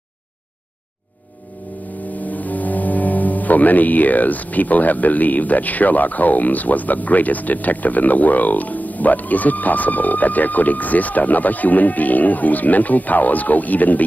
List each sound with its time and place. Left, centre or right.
2.2 s speech: left